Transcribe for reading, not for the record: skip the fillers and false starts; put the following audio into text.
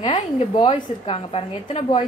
இங்க பாய்ஸ் இருக்காங்க பாருங்க. எத்தனை பாய்ஸ்?